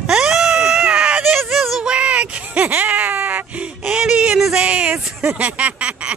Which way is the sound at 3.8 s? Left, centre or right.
Centre.